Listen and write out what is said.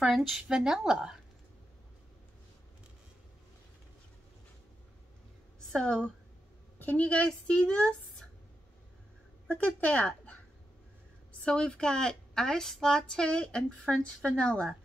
French Vanilla. So, can you guys see this? Look at that. So we've got Iced Latte and French Vanilla.